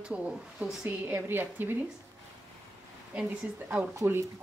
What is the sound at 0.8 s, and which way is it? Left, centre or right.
Speech, right.